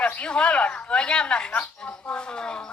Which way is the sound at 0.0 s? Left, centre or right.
Left.